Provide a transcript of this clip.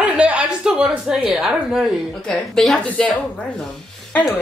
I don't know. I just don't want to say it. I don't know. Okay. Then you have to say it. So random. Anyway.